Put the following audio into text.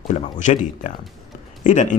كل ما هو جديد. إذا.